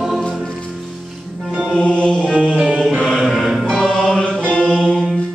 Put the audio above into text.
Ó, megváltónk.